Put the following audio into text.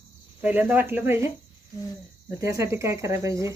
पहिल्यांदा वाटलं पाहिजे. मग त्यासाठी काय करायला पाहिजे?